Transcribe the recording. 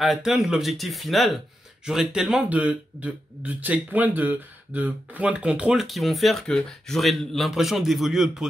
À atteindre l'objectif final, j'aurai tellement de checkpoints, de points de contrôle qui vont faire que j'aurai l'impression d'évoluer, de